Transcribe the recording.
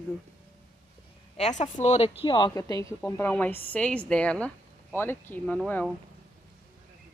Essa flor aqui, ó, que eu tenho que comprar umas 6 dela. Olha aqui, Manuel.